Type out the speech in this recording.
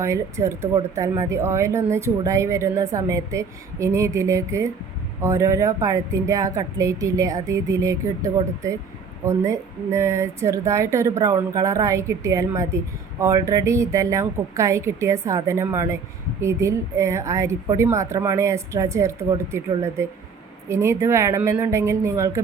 Oil ചേർത്ത് കൊടുത്താൽ മതി. ഓയിലൊന്ന് ചൂടായി വരുന്ന സമയത്ത് ഇനി ഇതിലേക്ക് ഓരോരോ പഴത്തിന്റെ ആ കട്ട്ലേറ്റ് ഇല്ലേ, അത് ഇതിലേക്ക് ഇട്ട് കൊടുത്ത് ഒന്ന് ചെറുതായിട്ടൊരു ബ്രൗൺ കളറായി കിട്ടിയാൽ മതി. ഓൾറെഡി ഇതെല്ലാം കുക്കായി കിട്ടിയ സാധനമാണ്. ഇതിൽ അരിപ്പൊടി മാത്രമാണ് എക്സ്ട്രാ ചേർത്ത് കൊടുത്തിട്ടുള്ളത്. ഇനി ഇത് വേണമെന്നുണ്ടെങ്കിൽ നിങ്ങൾക്ക്.